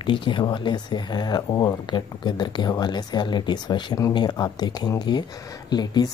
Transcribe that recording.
के हवाले से है और गेट टुगेदर के हवाले से है। लेडीज़ फैशन में आप देखेंगे लेडीज़।